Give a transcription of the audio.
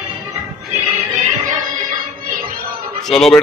चलो बेटा।